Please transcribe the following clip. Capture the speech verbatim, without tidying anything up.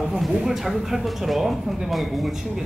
우선 목을 자극할 것처럼 상대방의 목을 치우게.